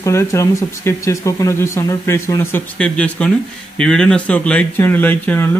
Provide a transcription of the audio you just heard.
చాలా మంది సబ్స్క్రైబ్ చేసుకోకుండా చూస్తున్నారు, ప్లీజ్ కూడా సబ్స్క్రైబ్ చేసుకొని ఈ వీడియో నచ్చితే ఒక లైక్ చేయండి. లైక్ చేయండి.